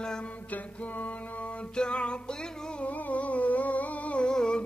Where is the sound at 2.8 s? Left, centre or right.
Left.